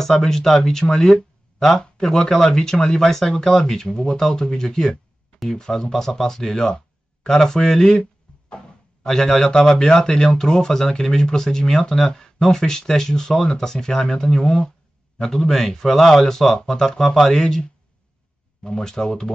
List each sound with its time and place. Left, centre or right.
0.0 s speech: centre
7.2 s a sound: centre
9.1 s speech: centre